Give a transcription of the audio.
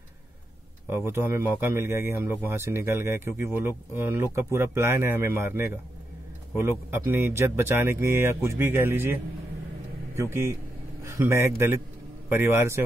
और वो तो हमें मौका मिल गया कि हम लोग वहाँ से निकल गए, क्योंकि उन लोग का पूरा प्लान है हमें मारने का। वो लोग अपनी इज्जत बचाने के लिए या कुछ भी कह लीजिए, क्योंकि मैं एक दलित परिवार से।